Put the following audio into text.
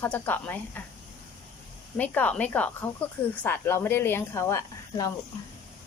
เขาจะเกาะไหมอ่ะ ไม่เกาะไม่เกาะเขาก็คือสัตว์เราไม่ได้เลี้ยงเขาอะเรา